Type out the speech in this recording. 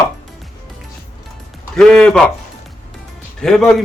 대박! 대박입니다.